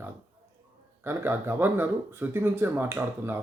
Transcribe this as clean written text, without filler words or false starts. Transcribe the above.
కాదు. కనుక గవర్నరు శృతిమించే మాట్లాడుతున్నారు.